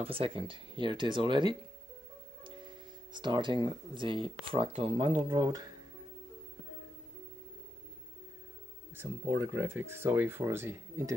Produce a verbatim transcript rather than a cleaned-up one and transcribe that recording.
Of a second. Here it is already. Starting the fractal Mandelbrot. Some border graphics. Sorry for the interference.